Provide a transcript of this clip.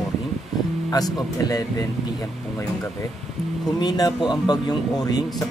Auring as of 11 PM po ngayong gabi. Humina po ang bagyong Auring sa